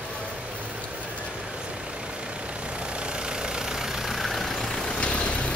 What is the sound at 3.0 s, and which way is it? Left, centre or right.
Vehicle, right.